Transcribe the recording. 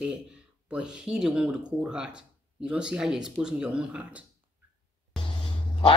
But he the one with the cold heart. You don't see how you're exposing your own heart.